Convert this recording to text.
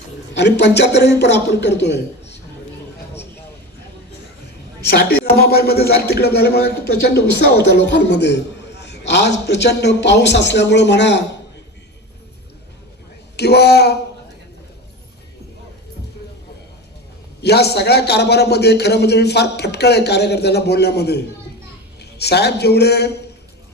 आणि 75वी पण आपण करतोय. साठी रमाबाईमध्ये झाले, तिकडे झाल्यामुळे प्रचंड उत्साह होता लोकांमध्ये. आज प्रचंड पाऊस असल्यामुळे म्हणा किंवा या सगळ्या कारभारामध्ये खरं म्हणजे मी फार फटकळ आहे कार्यकर्त्यांना बोलण्यामध्ये. साहेब जेवढे.